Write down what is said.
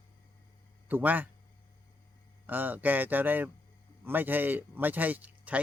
ถูกไหม เออแกจะได้ ไม่ใช่ใช้